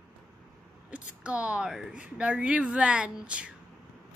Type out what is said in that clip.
It's called The Revenge.